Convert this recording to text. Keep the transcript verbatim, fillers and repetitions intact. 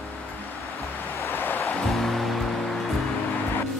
(no speech)